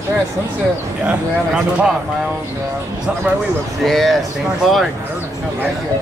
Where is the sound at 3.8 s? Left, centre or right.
Centre.